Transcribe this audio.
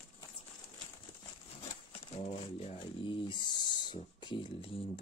Olha isso, que lindo.